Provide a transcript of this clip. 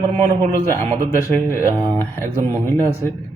আমার মনে হলো যে আমাদের দেশে একজন মহিলা আছে।